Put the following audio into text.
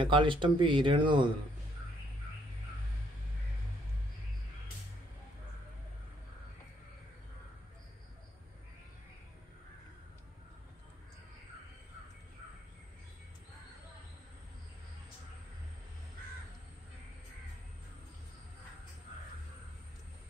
ഇഷ്ടം പീരയാണെന്ന് തോന്നുന്നു.